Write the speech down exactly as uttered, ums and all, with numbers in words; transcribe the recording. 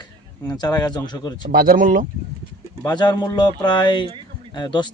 উম, চারা গাছ ধ্বংস করেছে। বাজার মূল্য? বাজার মূল্য প্রায় আহ, দশ।